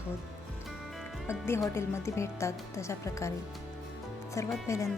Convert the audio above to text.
आहोत. अगदी हॉटेलमध्ये भेटतात तशा प्रकारे. सर्वात पहिल्यांदा.